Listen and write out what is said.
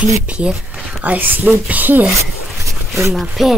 Sleep here. I sleep here with my parents.